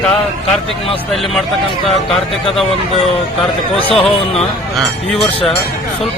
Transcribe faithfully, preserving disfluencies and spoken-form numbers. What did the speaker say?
ಕಾರ್ತಿಕ ಮಾಸದಲ್ಲಿ ಮಾಡ್ತಕ್ಕಂಥ ಕಾರ್ತಿಕದ ಒಂದು ಕಾರ್ತಿಕೋತ್ಸವವನ್ನು ಈ ವರ್ಷ ಸ್ವಲ್ಪ.